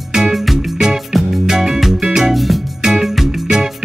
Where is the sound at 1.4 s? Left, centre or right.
Centre.